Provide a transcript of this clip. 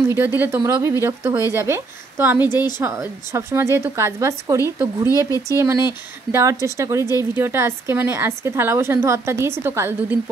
Video দিলে তোমরাও বিরক্ত হয়ে যাবে। তো আমি যেই সবসময় যেহেতু কাজবাজ করি, তো ঘুরিয়ে পেঁচিয়ে মানে দেওয়ার চেষ্টা করি যে এই ভিডিওটা আজকে মানে আজকে থালা বাসন ধোয়ারটা দিয়েছি, তো কাল দুদিন।